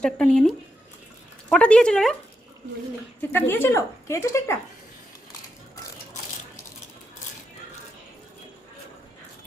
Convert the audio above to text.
একটা নিয়ে নি। কটা দিয়েছিল রে? ঠিকঠাক দিয়েছিল? খেয়েছিস ঠিকঠাক?